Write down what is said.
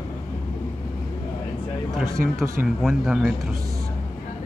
350 metros.